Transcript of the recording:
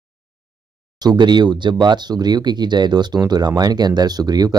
सुग्रीव, जब बात सुग्रीव की की जाए दोस्तों तो रामायण के अंदर सुग्रीव का